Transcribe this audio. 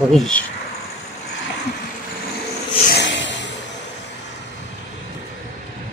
Uy.